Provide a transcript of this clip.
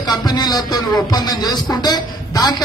కంపెనీలతో ఒప్పందం చేసుకుంటే దాంట్లో.